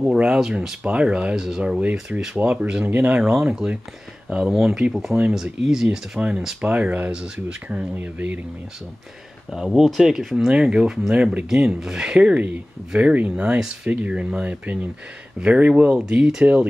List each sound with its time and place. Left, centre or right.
0.1 s speech: centre
3.3 s speech: centre
5.9 s speech: centre
9.8 s speech: centre